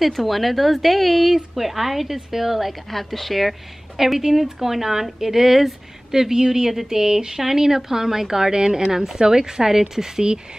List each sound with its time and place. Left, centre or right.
0.0 s a woman's voice: centre
2.9 s a woman's voice: centre
6.3 s a woman's voice: centre